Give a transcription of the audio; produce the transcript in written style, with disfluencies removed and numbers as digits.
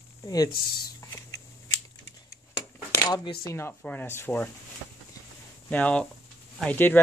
It's obviously not for an S4. Now, I did